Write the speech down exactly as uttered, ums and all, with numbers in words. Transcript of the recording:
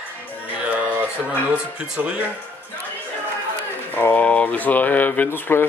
Vi er simpelthen nået til pizzeria. Og vi sidder her i vinduesplads.